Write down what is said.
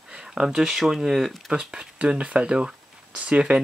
I'm just showing you, just doing the fiddle to see if any.